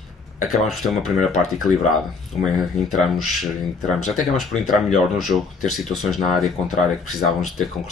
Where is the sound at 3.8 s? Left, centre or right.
Centre.